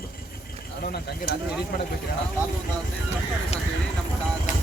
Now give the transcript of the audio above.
ಅಣ್ಣ, ನಂಗೆ ಹಂಗೆ ರಾತ್ರಿ ಎಡಿಟ್ ಮಾಡಕ್ ಬೇಕಿರ.